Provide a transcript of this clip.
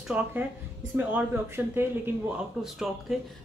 Stock है। इसमें और भी ऑप्शन थे लेकिन वो out of stock थे।